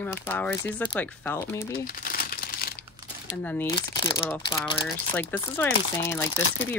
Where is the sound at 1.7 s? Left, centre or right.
Left.